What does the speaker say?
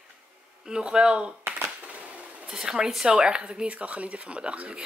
Nog wel, het is zeg maar niet zo erg dat ik niet kan genieten van mijn dag. Dus ik